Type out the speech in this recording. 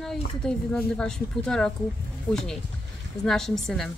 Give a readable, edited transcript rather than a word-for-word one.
No i tutaj wylądowaliśmy półtora roku później z naszym synem.